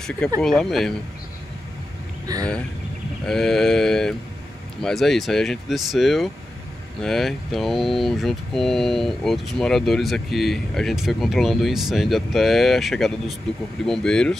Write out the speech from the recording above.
Fica por lá mesmo, né? Mas é isso, aí a gente desceu, né? Então, junto com outros moradores aqui, a gente foi controlando o incêndio até a chegada do Corpo de Bombeiros.